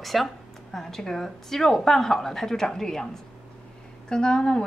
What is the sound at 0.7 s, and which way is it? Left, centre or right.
A woman's voice, centre.